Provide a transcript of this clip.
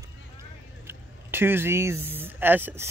2ZS.